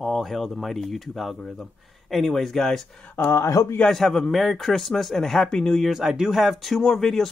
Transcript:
All hail the mighty YouTube algorithm. Anyways, guys, I hope you guys have a Merry Christmas and a Happy New Year's. I do have two more videos.